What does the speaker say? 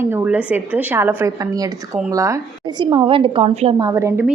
நீங்கள் உள்ளே சேர்த்து ஷாலோ ஃப்ரை பண்ணி எடுத்துக்கோங்களா. அரிசி மாவு அண்ட் கார்ன்ஃப்ளவர் மாவு ரெண்டுமே.